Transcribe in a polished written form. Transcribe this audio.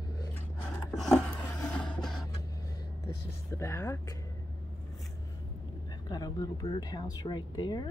This is the back. I've got a little birdhouse right there.